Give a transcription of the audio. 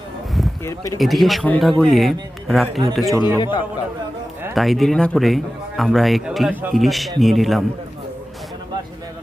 এদিকে সন্ধ্যা গড়িয়ে রাত্রি হতে চলল, তাই দেরি না করে আমরা একটি ইলিশ নিয়ে নিলাম।